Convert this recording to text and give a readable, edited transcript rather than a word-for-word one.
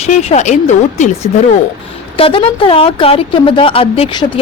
ವಿಶೇಷ ಎಂದು ತಿಳಿಸಿದರು. ತದನಂತರ ಕಾರ್ಯಕ್ರಮದ ಅಧ್ಯಕ್ಷತೆಯ.